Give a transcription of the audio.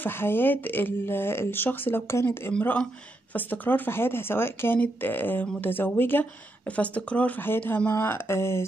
في حياة الشخص لو كانت امرأة فاستقرار في حياتها، سواء كانت متزوجة فاستقرار في حياتها مع.